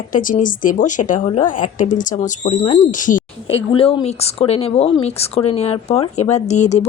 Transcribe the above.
একটা জিনিস দেব, সেটা হলো 1 টেবিল চামচ পরিমাণ ঘি। এগুলোও মিক্স করে নেব। মিক্স করে নেওয়ার পর এবার দিয়ে দেব।